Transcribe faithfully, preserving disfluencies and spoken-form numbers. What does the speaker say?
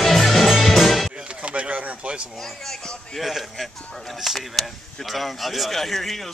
We have to come back out here and play some more. Yeah, yeah, man. Good to see you, man. Good times. This guy here, he knows.